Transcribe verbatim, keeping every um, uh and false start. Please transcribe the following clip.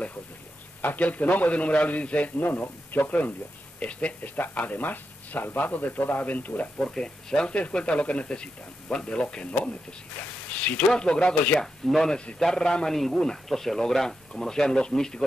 Lejos de Dios. Aquel que no mueve numerales dice: no, no, yo creo en Dios. Este está además salvado de toda aventura, porque se dan ustedes cuenta de lo que necesitan, bueno, de lo que no necesitan. Si tú has logrado ya no necesitar rama ninguna, esto se logra, como no sean los místicos.